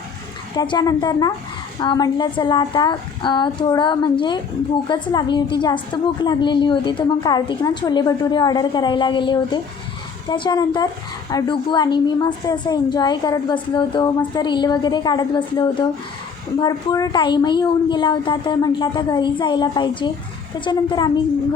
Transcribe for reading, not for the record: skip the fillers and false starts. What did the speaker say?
त्याच्यानंतर ना म्हटलं चला आता थोडं म्हणजे भूकच लागली होती, जास्त भूक लागलेली होती. तर मग कार्तिक ना छोले भटुरे ऑर्डर करायला गेले होते. त्याच्यानंतर डुगू आणि मी मस्त असं एन्जॉय करत बसलो होतो, मस्त रील वगैरे काढत बसलो होतो. भरपूर टाईमही होऊन गेला होता. तर म्हटलं आता घरी जायला पाहिजे. त्याच्यानंतर आम्ही.